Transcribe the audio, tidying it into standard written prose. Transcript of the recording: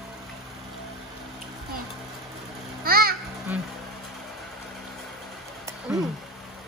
Ah.